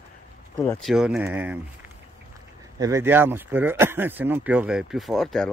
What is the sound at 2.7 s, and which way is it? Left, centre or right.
Speech, centre.